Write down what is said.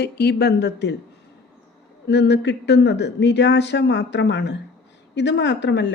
ഈ ബന്ധത്തിൽ നിന്ന് കിട്ടുന്നത് നിരാശ മാത്രമാണ്. ഇത് മാത്രമല്ല.